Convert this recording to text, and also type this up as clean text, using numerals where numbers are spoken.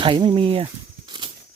ไข่ไม่มีอะ